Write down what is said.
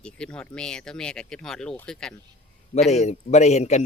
สิคิดฮอดแม่ แต่แม่ก็คิดฮอดลูกคือกัน บ่ได้เห็นกัน